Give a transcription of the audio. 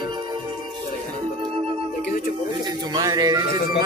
Dense en su madre, dense en su madre.